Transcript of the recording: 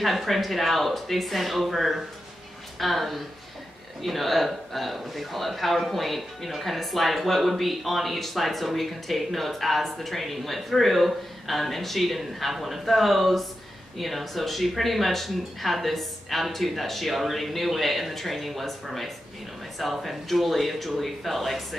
Had printed out, they sent over, you know, what they call it, a PowerPoint, you know, kind of slide of what would be on each slide so we can take notes as the training went through. And she didn't have one of those, you know, so she pretty much had this attitude that she already knew it, and the training was for myself and Julie, if Julie felt like